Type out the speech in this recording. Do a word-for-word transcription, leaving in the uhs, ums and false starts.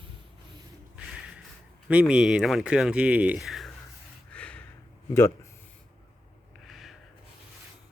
ไม่มีน้ำมันเครื่องที่ หยด